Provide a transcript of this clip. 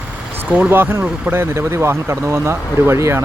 School വാഹനങ്ങൾ ഉൾപ്പെടെ നിരവധി വാഹനം കടന്നു പോകുന്ന ഒരു വഴിയാണ്.